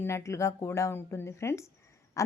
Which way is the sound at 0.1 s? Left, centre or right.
Left.